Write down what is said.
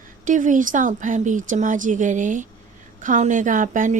TV စောင့်ဖမ်းပြီးကျမကြည့်ခဲ့တယ်။ခေါင်းထဲကပန်းတွေ။